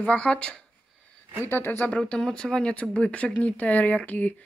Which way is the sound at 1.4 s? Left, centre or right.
Left.